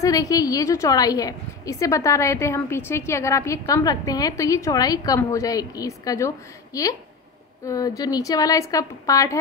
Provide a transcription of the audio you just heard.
से देखिए ये जो चौड़ाई है इसे बता रहे थे हम पीछे कि अगर आप ये कम रखते हैं तो ये चौड़ाई कम हो जाएगी। इसका जो नीचे वाला इसका पार्ट है।